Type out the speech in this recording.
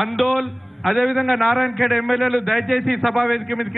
అందోల్, అదేవిధంగా నారాయణఖేడ్ ఎమ్మెల్యేలు దయచేసి సభా వేదిక మీదకి.